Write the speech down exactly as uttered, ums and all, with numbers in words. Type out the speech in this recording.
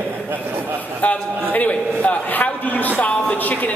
Um, anyway, uh, how do you solve the chicken